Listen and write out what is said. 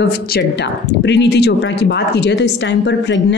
चड्ढा। परिणीति चोपड़ा की बात की जाए तो इस टाइम पर प्रेग्नेंट।